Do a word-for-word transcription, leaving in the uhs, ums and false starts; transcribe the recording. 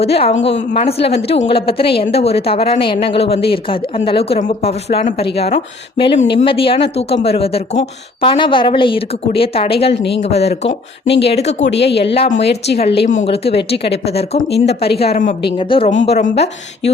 அவங்க மனசில் வந்துட்டு உங்களை பற்றின எந்த ஒரு தவறான எண்ணங்களும் வந்து இருக்காது. அந்த அளவுக்கு ரொம்ப பவர்ஃபுல்லான பரிகாரம். மேலும் நிம்மதியான தூக்கம் வருவதற்கும், பண வரவில் இருக்கக்கூடிய தடைகள் நீங்குவதற்கும், நீங்கள் எடுக்கக்கூடிய எல்லா முயற்சிகள்லையும் உங்களுக்கு வெற்றி கிடைப்பதற்கும் இந்த பரிகாரம் அப்படிங்கிறது ரொம்ப ரொம்ப.